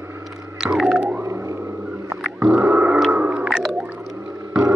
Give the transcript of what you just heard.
(no speech)